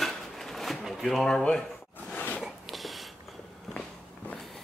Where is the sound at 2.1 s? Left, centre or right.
Left.